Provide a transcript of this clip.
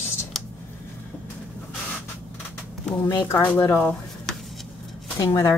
We'll make our little thing with our